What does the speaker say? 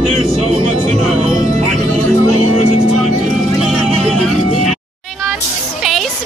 There's so much to know. Find more explorers, it's time to go. Going on Space.